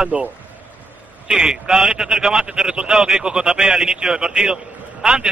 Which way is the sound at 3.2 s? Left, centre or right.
Centre.